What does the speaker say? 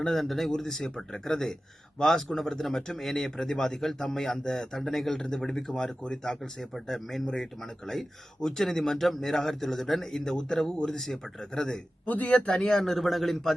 மரண தண்டனை உறுதி செய்யப்பட்டிருக்கிறது. வாஸ் குணவர்தன மற்றும் ஏனைய பிரதிவாதிகள் தம்மை அந்த தண்டனைகளிலிருந்து விடுவிக்குமாறு கோரி தாக்கல் செய்யப்பட்ட மேன்முறையீட்டு மனுக்களை உச்சநீதிமன்றம் நிராகரித்துள்ளதுடன் இந்த உத்தரவு உறுதி செய்யப்பட்டிருக்கிறது. புதிய தனியார் நிறுவனங்களின்